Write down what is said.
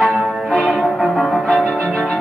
(no speech)